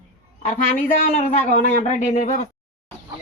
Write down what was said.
আর পানি যাওয়ানোর জায়গাও নাই, আমরা ড্রেনের ব্যবস্থা।